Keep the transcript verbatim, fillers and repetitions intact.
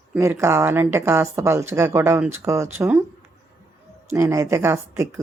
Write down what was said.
మీరు కావాలంటే కాస్త పలుచగా కూడా ఉంచుకోవచ్చు. నేనైతే కాస్త తిక్కు.